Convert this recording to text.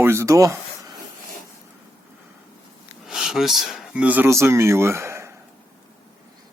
Ось до щось незрозуміле.